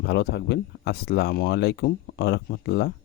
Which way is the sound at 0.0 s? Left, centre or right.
Left.